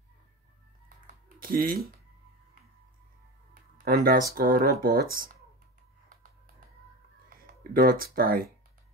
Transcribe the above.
key underscore robot dot py.